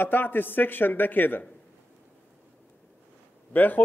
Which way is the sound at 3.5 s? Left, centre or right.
Left.